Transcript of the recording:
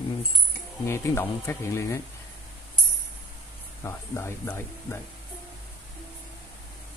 Nghe tiếng động phát hiện liền đấy. Rồi, đợi, đợi, đợi.